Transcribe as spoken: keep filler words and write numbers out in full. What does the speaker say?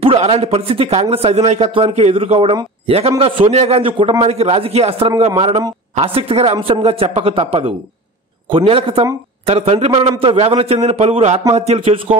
ఇప్పుడు అలాంటి పరిస్థితి కాంగ్రెస్ అధినాయకత్వానికి ఎదుర్కోవడం, ఏకంగా సోనియా గాంధీ కుటుంబానికి రాజకీయ అస్త్రంగా మారడం ఆసక్తికర అంశంగా చెప్పక తప్పదు. కొన్నేళ్ల క్రితం తన తండ్రి మరణంతో వేదన చెందిన పలువురు ఆత్మహత్యలు చేసుకో.